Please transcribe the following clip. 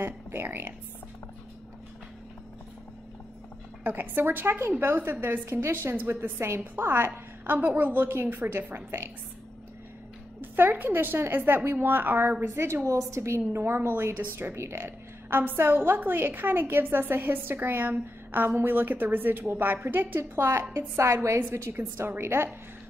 Variance. Okay, so we're checking both of those conditions with the same plot, but we're looking for different things. The third condition is that we want our residuals to be normally distributed. So luckily it kind of gives us a histogram when we look at the residual by predicted plot. It's sideways, but you can still read it.